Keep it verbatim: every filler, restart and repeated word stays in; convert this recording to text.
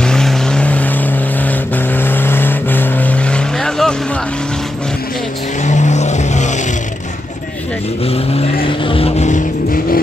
É louco, mano. Gente. Chega.